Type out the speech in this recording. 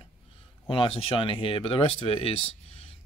All nice and shiny here, but the rest of it is